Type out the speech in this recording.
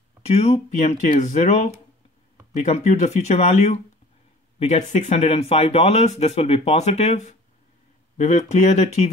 2, PMT is 0. We compute the future value. We get $605. This will be positive. We will clear the TV.